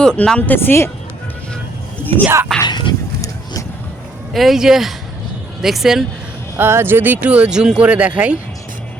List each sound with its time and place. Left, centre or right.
0.0 s speech: centre; by 0.9 s left
2.2 s speech: right
2.6 s speech: left
4.4 s speech: centre
6.6 s speech: right